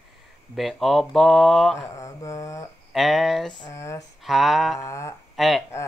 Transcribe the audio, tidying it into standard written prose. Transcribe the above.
B O B S H E.